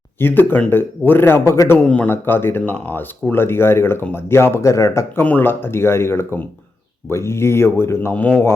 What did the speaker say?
ഇത് കണ്ട് ഒരപകടവും മണക്കാതിരുന്ന ആ സ്കൂൾ അധികാരികൾക്കും അധ്യാപകരടക്കമുള്ള അധികാരികൾക്കും വലിയ ഒരു നമോ.